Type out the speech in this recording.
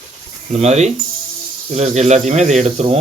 இந்த மாதிரி இதில் இருக்க எல்லாத்தையுமே இதை எடுத்துருவோம்.